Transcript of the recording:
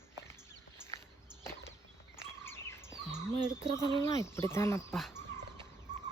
நம்ம எடுக்கிறதெல்லாம் இப்படித்தானப்பா.